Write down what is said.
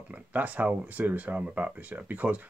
Man. That's how serious I am about this, yeah. Because